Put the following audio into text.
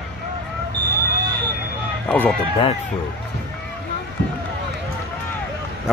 That was off the back foot.